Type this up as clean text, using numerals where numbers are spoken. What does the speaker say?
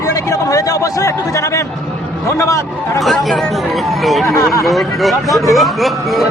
ভিডিওটা কিরকম হয়েছে অবশ্যই একটু জানাবেন। ধন্যবাদ। No, no, no, no.